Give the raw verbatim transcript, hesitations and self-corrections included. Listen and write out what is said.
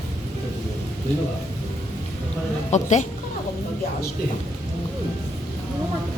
어때?